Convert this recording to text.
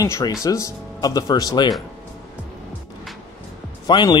Traces of the first layer. Finally,